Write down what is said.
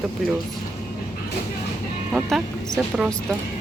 Плюс. Отак, все просто.